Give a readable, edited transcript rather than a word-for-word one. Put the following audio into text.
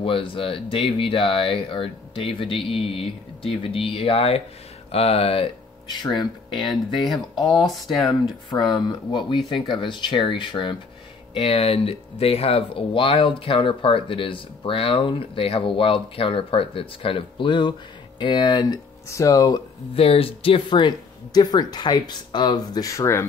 Was Davidii or Davidii shrimp, and they have all stemmed from what we think of as cherry shrimp. And they have a wild counterpart that is brown. They have a wild counterpart that's kind of blue. And so there's different types of the shrimp.